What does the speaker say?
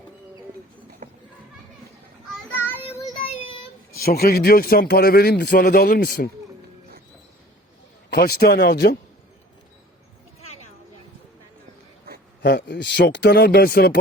Arda abi buradayım. Şoka gidiyorsan para vereyim, sonra da alır mısın? Kaç tane alacağım? Bir tane alacağım. Ha, şoktan al, ben sana para.